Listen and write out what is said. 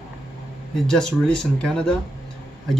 It just released in Canada.